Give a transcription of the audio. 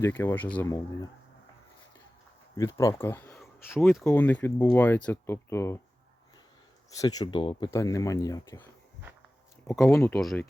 Будь-яке ваше замовлення. Відправка швидко у них відбувається, тобто все чудово, питань нема ніяких. По кавуну теж.